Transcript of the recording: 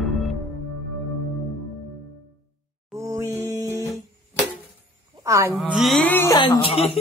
Wih. Anjing, anjing.